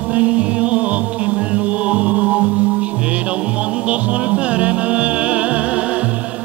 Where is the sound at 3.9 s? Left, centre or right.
Right.